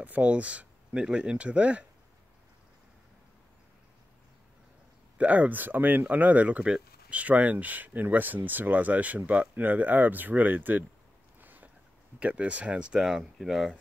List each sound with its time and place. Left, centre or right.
0.0 s speech: right
5.1 s speech: right
6.6 s a sound: centre
7.2 s speech: right
11.4 s a sound: right
12.2 s speech: right
13.4 s speech: centre